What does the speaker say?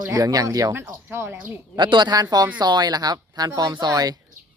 เหลืองอย่างเดียว มันออกช่อแล้วนี่ แล้วตัว Transform Soil ล่ะครับ Transform Soil